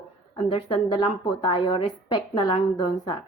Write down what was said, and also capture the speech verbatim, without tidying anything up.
Understand na lang po tayo, respect na lang doon sa